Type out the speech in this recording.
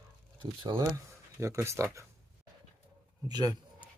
Тут, але якось так. Отже,